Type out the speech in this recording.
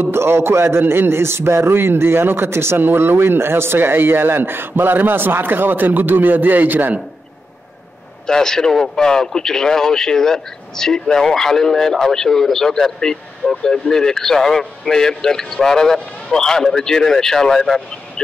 Oo ku aadan in isbaarooyin deegaano ka tirsan Wallaweyn hoostaga ay yaalaan, bal arrimahaas maxaad ka qabateen, guddoomiye, haddii ay jiraan? Taasina waa ku jirnaa howsheeda si aan u xalin lahayn. Cabashada wayna soo gaartay oo gaadiidleyda ay kasoo cabanayeen dhanka isbaarada. Waxaana rajeynayna insha Allah inaan.